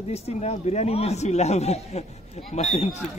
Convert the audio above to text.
This thing now, biryani means you love mutton, chicken.